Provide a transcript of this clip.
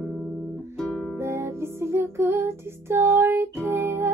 Let me sing a good story, pay.